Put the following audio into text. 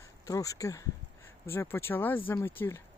Трошки вже почалась заметіль.